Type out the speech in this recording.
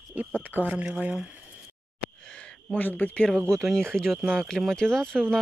И подкармливаю. Может быть, первый год у них идет на акклиматизацию в